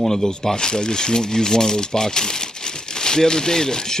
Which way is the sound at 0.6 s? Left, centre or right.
Left.